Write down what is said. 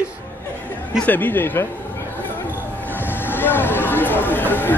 He said BJ's, right?